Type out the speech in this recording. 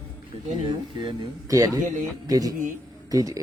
KNU KNU KD KTLA